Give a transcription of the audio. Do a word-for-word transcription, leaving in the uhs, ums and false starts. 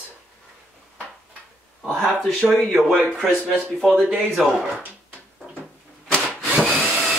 I'll have to show you your white Christmas before the day's over.